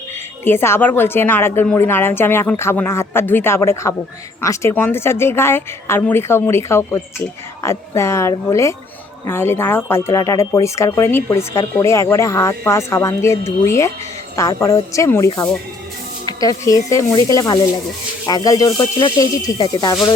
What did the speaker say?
দিয়ে এসে আবার বলছে না আর এক গাল মুড়ি না, আমি বলছি, আমি এখন খাবো না, হাত পা ধুই তারপরে খাবো। আঁশটের গন্ধ ছাড়ছে গায়ে, আর মুড়ি খাও মুড়ি খাও করছে। আর তার বলে নাহলে দাঁড়াও কলতলাটা আরে পরিষ্কার করে নিই, পরিষ্কার করে একবারে হাত পা সাবান দিয়ে ধুয়ে তারপরে হচ্ছে মুড়ি খাবো। একটা ফ্রেশ হয়ে মুড়ি খেলে ভালো লাগে। এক গাল জোর করছিলো খেয়েছি, ঠিক আছে, তারপরে।